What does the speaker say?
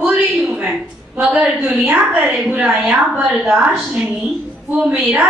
बुरी हूँ मैं, मगर दुनिया करे बुराइयां बर्दाश्त नहीं, वो मेरा।